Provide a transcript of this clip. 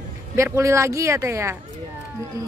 Biar pulih lagi ya Teh ya. Iya.